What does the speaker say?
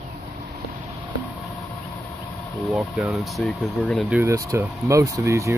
We'll walk down and see, because we're going to do this to most of these units.